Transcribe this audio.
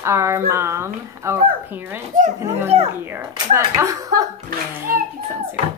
Our mom, our parents, depending on the year. But Yeah. it sounds terrible.